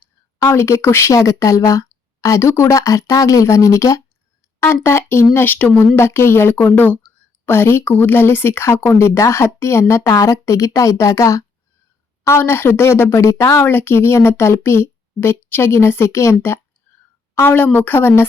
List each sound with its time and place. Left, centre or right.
0.5 s speech: left
4.6 s a woman's voice: left
5.5 s speech: left
6.0 s speech: left
7.9 s speech: left
12.2 s a woman's voice: left